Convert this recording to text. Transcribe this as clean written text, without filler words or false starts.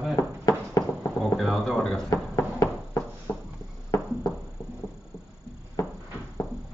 O que la otra valga 0.